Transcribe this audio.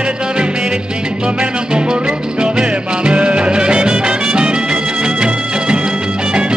Dormir sin comerme un cucurucho de mané.